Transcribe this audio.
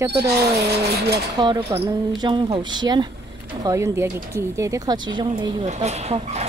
Cho tôi đâu giờ kho đâu còn rong hậu xiên khó dùng địa cái kỳ chơi thế khó chỉ rong đây vừa tao kho.